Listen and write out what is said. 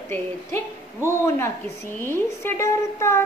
थे, वो ना किसी से डरता।